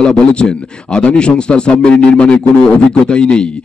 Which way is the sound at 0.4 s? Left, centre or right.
Centre.